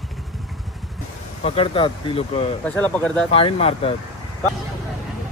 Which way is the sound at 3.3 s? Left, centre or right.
Left.